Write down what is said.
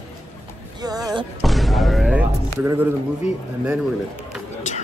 Yeah. All right. We're gonna go to the movie and then we're gonna.